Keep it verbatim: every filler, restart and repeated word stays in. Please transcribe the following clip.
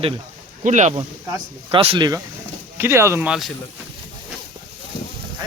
कुठले आपण? कासले. कासले का? किती अजून माल शिल्लक?